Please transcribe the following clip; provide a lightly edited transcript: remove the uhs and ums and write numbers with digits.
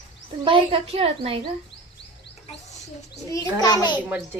तुम्ही बाहेर का खेळत नाही का? घरामध्ये मज्जा.